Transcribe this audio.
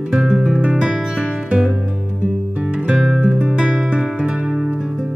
(no speech)